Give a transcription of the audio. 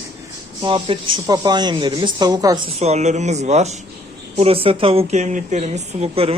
Muhabbet kuşu papağan yemlerimiz, tavuk aksesuarlarımız var. Burası tavuk yemliklerimiz, suluklarımız.